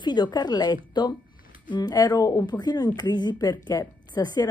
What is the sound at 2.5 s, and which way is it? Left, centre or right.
A woman's voice, left.